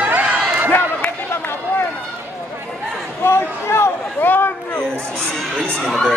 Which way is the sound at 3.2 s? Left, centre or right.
Left.